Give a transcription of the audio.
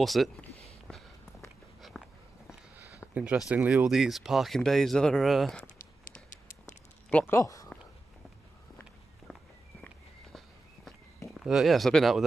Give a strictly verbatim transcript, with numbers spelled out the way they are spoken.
Orsett. Interestingly, all these parking bays are uh, blocked off. Uh, yeah, so I've been out with